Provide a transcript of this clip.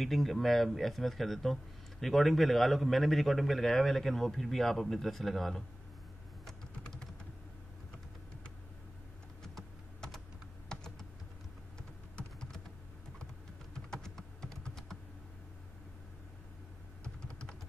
Meeting मैं SMS कर देता हूँ, रिकॉर्डिंग पे लगा लो कि मैंने भी रिकॉर्डिंग पे लगाया हुआ है, लेकिन वो फिर भी आप अपनी तरफ से लगा लो।